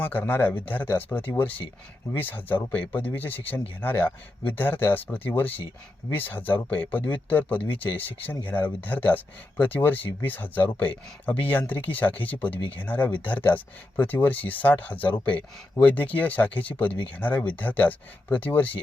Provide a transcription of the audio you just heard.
करणाऱ्या विद्यार्थ्यास प्रतिवर्षी 20,000 रुपये, पदवीचे शिक्षण घेणाऱ्या विद्यार्थ्यास प्रतिवर्षी 20,000 रुपये, पदव्युत्तर पदवीचे शिक्षण घेणाऱ्या विद्यार्थ्यास प्रतिवर्षी 20,000 रुपये, अभियांत्रिकी शाखेची पदवी घेणाऱ्या विद्यार्थ्यास प्रतिवर्षी 60,000 रुपये, वैद्यकीय शाखेची पदवी घेणाऱ्या विद्यार्थ्यास प्रतिवर्षी.